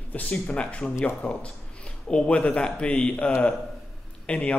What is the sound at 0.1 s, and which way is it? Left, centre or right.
A man's voice, left.